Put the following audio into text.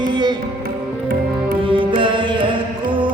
இதய.